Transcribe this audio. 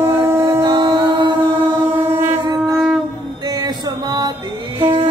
तेषु।